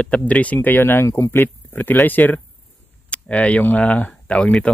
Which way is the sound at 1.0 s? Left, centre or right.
Left.